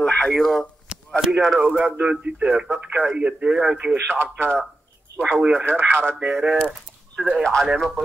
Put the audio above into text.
La xayiro adigaana ogaa doontid dadka iyo deegaanka iyo shacabka waxa weeye reer Xaradheere sida ay caleemo.